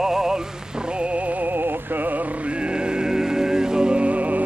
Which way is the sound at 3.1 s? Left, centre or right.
Centre.